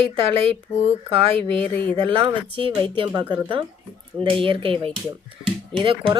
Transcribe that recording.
தழை, பூ, காய், வேறு இதெல்லாம் வச்சு வைத்தியம் பார்க்குறது தான் இந்த இயற்கை வைத்தியம். இதை குறை.